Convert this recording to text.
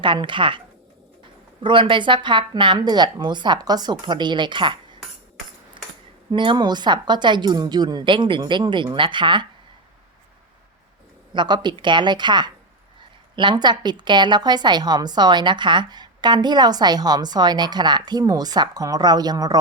กันค่ะ รวนไปสักพักน้ำเดือดหมูสับก็สุกพอดีเลยค่ะ เนื้อหมูสับก็จะหยุ่นหยุ่นเด้งดึงเด้งดึงนะคะ เราก็ปิดแก๊สเลยค่ะ หลังจากปิดแก๊สแล้วค่อยใส่หอมซอยนะคะ การที่เราใส่หอมซอยในขณะที่หมูสับของเรายัง